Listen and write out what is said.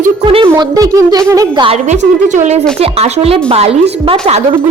কিছুক্ষণের মধ্যেই কিন্তু এখানে গার্বেজ নিতে চলে এসেছে। আসলে বালিশ বা চাদরগুলো।